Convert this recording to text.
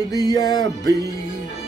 The Abbey.